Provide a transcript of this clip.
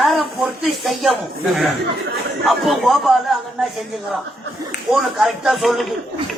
நேரம் பொறுத்து செய்யவும். அப்போ கோபாலு அங்க என்ன செஞ்சுக்கிறான்? போனு கரெக்டா சொல்லுது.